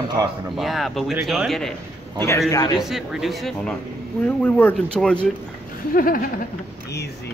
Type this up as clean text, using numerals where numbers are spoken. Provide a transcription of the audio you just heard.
I'm talking about. Yeah, but we can't get it. Hold on. Reduce it, reduce it. Hold on. We're working towards it. Easy.